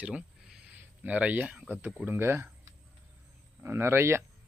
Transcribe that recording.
நிறைய கற்றுக் கொடுங்க. நிறைய.